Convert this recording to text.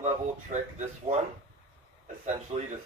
Level trick, this one. Essentially just